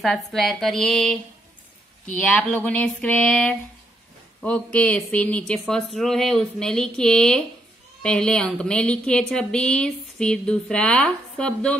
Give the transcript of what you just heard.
साथ स्क्वायर करिए। किया आप लोगों ने स्क्वायर? ओके, फिर नीचे फर्स्ट रो है उसमें लिखिए, पहले अंक में लिखिए 26, फिर दूसरा शब्दों।